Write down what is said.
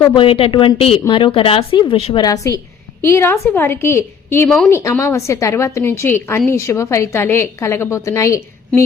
బోయేటటువంటి మరొక రాశి వృషభ రాశి. ఈ రాశి వారికి ఈ మౌని అమావాస్య తర్వాత నుంచి అన్ని శుభ ఫలితాలే కలగబోతున్నాయి. మీ